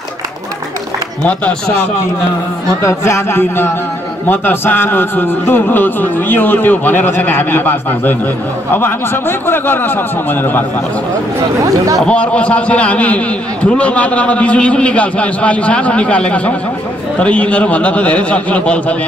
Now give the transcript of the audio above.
म त सक्दिनँ, म त जान्दिनँ, म त सानो छु, दुब्लो छु, यो त्यो भनेर चाहिँ हामीले बाँच्नु हुँदैन। अब हामी सबै कुरा गर्न सक्छौँ भनेर बाँच्नुपर्छ। अब अर्को सालतिर हामी ठुलो मात्रामा बिजुली पनि निकाल्छौँ, यसपालि सानो निकालेका छौँ, तर यिनीहरूभन्दा त धेरै चकिलो बल्छ त्यहाँ।